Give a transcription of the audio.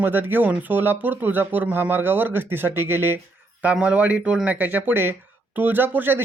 मदत घेऊन सोलापूर तुळजापूर महामार्गावर गस्तीसाठी गेले. तामलवाडी टोल नाक्याच्या पुढे तुळजापूरच्या.